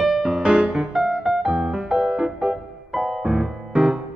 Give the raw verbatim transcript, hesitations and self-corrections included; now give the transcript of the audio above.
(no speech)